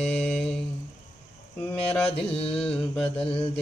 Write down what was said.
मेरा दिल बदल।